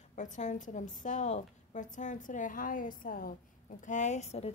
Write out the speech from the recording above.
Return to themselves. Return to their higher self. Okay, so the